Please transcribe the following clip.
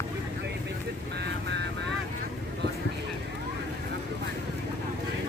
เคยไปขึ้นมา ตอนนี้